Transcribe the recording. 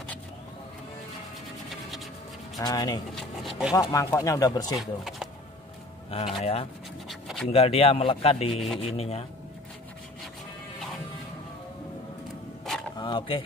Nah ini, tengok mangkoknya udah bersih tuh. Nah ya, tinggal dia melekat di ininya. Nah, oke.